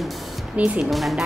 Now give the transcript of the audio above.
หนี้สินตรงนั้นได้